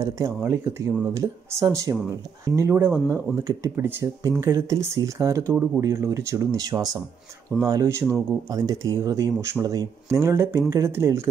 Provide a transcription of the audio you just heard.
ആളിക്കത്തിക്കുമെന്നതിൽ സംശയമൊന്നുമില്ല. പിന്നിലൂടെ വന്ന് ഒന്ന് കെട്ടിപ്പിടിച്ച് പിൻകഴുത്തിൽ സീൽക്കാരത്തോടു കൂടിയുള്ള ഒരു ചെടു നിശ്വാസം ഒന്ന് ആലോചിച്ച് നോക്കൂ, അതിന്റെ തീവ്രതയും ഊഷ്മളതയും. നിങ്ങളുടെ പിൻകഴുത്തിലേൽക്കുന്ന.